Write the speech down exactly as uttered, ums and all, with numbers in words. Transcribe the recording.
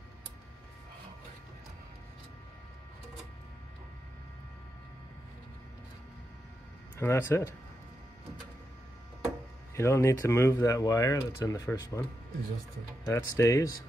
And that's it. You don't need to move that wire that's in the first one. Just uh, That stays.